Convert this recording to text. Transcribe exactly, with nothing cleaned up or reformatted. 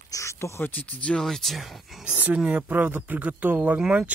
Что хотите, делайте. Сегодня я, правда, приготовил лагманчик.